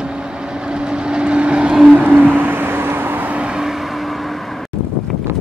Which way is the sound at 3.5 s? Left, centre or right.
Centre.